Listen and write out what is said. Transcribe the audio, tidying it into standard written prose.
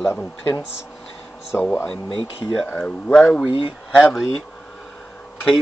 11 pins. So I make here a very heavy.